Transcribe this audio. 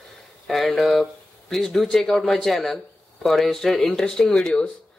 And please do check out my channel for interesting videos.